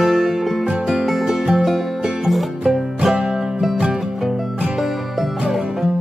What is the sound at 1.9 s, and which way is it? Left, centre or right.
Music, centre.